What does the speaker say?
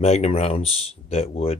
Magnum rounds that would